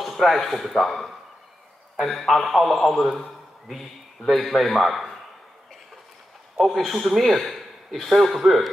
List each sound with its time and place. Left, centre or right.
0.0 s a man's voice: centre
6.6 s a man's voice: centre